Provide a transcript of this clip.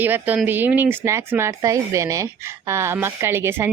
ಇವತ್ತೊಂದು evening snacks ಮಾಡ್ತಾ ಇದ್ದೇನೆ ಮಕ್ಕಳಿಗೆ. ಸಂಜೆ.